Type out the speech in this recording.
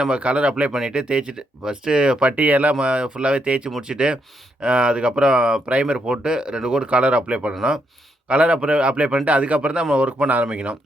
நம்ம colour apply பண்ணிவிட்டு தேய்ச்சிட்டு ஃபஸ்ட்டு பட்டியெல்லாம் ஃபுல்லாகவே தேய்ச்சி முடிச்சுட்டு அதுக்கப்புறம் ப்ரைமர் போட்டு 2 கோடு கலர் அப்ளை பண்ணணும். கலர் அப்ளை பண்ணிட்டு அதுக்கப்புறம் தான் நம்ம ஒர்க் பண்ண ஆரம்பிக்கணும்.